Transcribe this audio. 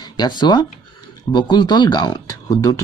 ইয়াত চোৱা, বকুলতল গাঁৱত। শুদ্ধ।